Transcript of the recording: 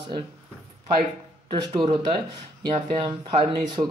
5 store होता है। यहाँ पे हम 5 नहीं शो।